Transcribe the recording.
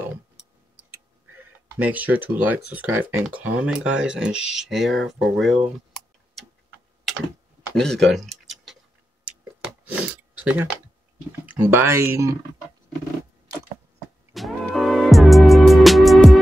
Make sure to like, subscribe, and comment, guys, and share for real. This is good. So yeah. Bye.